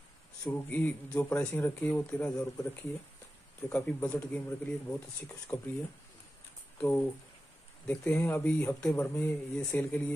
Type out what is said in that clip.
शुरू की जो प्राइसिंग रखी है वो 13,000 रुपये रखी है, जो काफ़ी बजट गेमर के लिए एक बहुत अच्छी खुशखबरी है। तो देखते हैं अभी हफ्ते भर में ये सेल के लिए।